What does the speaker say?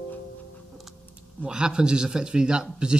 What happens is effectively that position.